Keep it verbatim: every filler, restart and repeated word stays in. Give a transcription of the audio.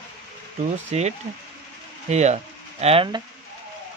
To sit here and.